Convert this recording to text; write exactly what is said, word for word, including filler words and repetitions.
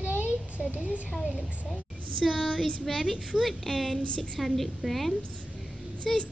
So this is how it looks like. So it's rabbit food and six hundred grams. So it's